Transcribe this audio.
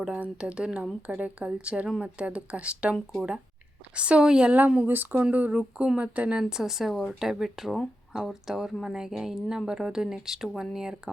ಕೊಡೋ ಅಂಥದ್ದು ನಮ್ಮ ಕಡೆ ಕಲ್ಚರು ಮತ್ತು ಅದು ಕಸ್ಟಮ್ ಕೂಡ. ಸೊ ಎಲ್ಲ ಮುಗಿಸ್ಕೊಂಡು ರುಕ್ಕು ಮತ್ತು ನನ್ನ ಸೊಸೆ ಹೊರಟೇ ಬಿಟ್ಟರು ಅವ್ರ ತವ್ರ ಮನೆಗೆ. ಇನ್ನು ಬರೋದು ನೆಕ್ಸ್ಟ್ 1 ಇಯರ್.